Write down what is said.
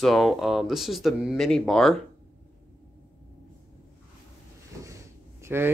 So this is the mini bar. Okay.